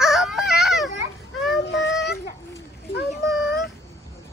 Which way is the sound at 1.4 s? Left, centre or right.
Centre.